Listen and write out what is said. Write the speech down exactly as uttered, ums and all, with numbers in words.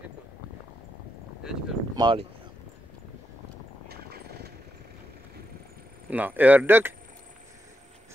Mali. Na, ördög.